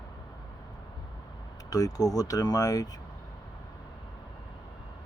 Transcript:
Той, кого тримають.